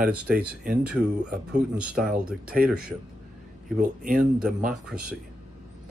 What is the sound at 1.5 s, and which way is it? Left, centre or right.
Speech, centre.